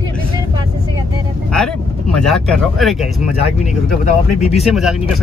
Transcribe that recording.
मेरे पास ऐसे कहते रहते हैं। अरे मजाक कर रहा हूँ। अरे गाइस मजाक भी नहीं करूँगा, बताओ अपनी बीबी से मजाक नहीं कर सकता।